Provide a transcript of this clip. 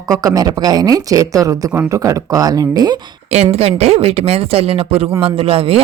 ఒక్కొక్క మిరపకాయని చేత్తో రుద్దుకుంటూ కడుక్కోవాలండి. ఎందుకంటే వీటి మీద చల్లిన పురుగు మందులు అవి.